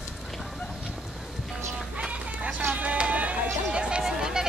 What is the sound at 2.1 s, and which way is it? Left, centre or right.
Run, right.